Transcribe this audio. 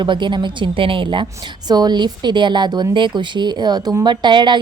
ಬಗ್ಗೆ ನಮಗೆ ಚಿಂತೆನೇ ಇಲ್ಲ. ಸೊ ಲಿಫ್ಟ್ ಇದೆಯಲ್ಲ, ಅದು ಒಂದೇ ಖುಷಿ. ತುಂಬ ಟಯರ್ಡ್.